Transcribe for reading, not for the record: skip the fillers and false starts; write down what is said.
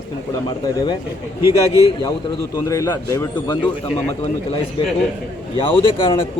ಕೂಡ ಮಾಡ್ತಾ ಇದ್ದೇವೆ. ಹೀಗಾಗಿ ಯಾವ ಥರದ್ದು ತೊಂದರೆ ಇಲ್ಲ. ದಯವಿಟ್ಟು ಬಂದು ತಮ್ಮ ಮತವನ್ನು ಚಲಾಯಿಸಬೇಕು. ಯಾವುದೇ ಕಾರಣಕ್ಕೂ.